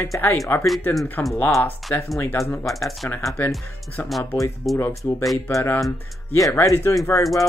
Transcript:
Make the 8. I predicted them to come last. Definitely doesn't look like that's going to happen. Looks like my boys, the Bulldogs, will be. But yeah, Raiders doing very well.